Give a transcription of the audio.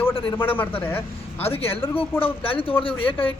Layout ನಿರ್ಮಾಣ ಮಾಡ್ತಾರೆ. ಅದಕ್ಕೆ ಎಲ್ಲರಿಗೂ ಕೂಡ ಒಂದು ಪ್ಲಾನಿಂಗ್ ತಗೊಳ್ದೆ ಇವ್ರು ಏಕಾಏಕಿ.